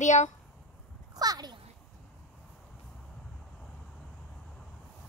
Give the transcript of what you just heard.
Claudio. Claudio.